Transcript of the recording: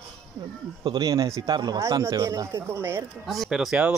Podrían necesitarlo bastante, ¿verdad? No tienen que comer. Pero se ha dado